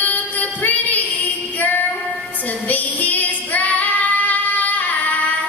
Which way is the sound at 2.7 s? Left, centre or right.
Left.